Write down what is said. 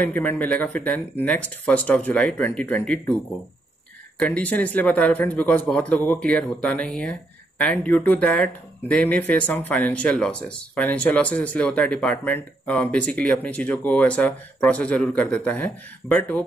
Increment मिलेगा फिर then next 1 July 2022 को। कंडीशन इसलिए बता रहा हूँ फ्रेंड्स because बहुत लोगों को क्लियर होता नहीं है and due to that they may face some financial losses। Financial losses इसलिए होता है, डिपार्टमेंट बेसिकली अपनी चीज़ों को ऐसा प्रोसेस जरूर कर देता है, बट वो।